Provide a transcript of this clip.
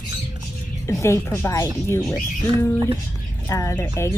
They provide you with food. Their eggs.